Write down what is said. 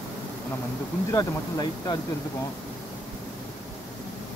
நம்ம இந்த குஞ்சுராட்டை மட்டும் லைட்டாக அறுத்து எடுத்துப்போம்.